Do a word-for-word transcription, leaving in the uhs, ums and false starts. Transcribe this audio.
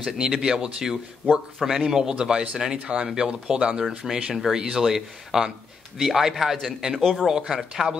That need to be able to work from any mobile device at any time and be able to pull down their information very easily. Um, the iPads and, and overall kind of tablet.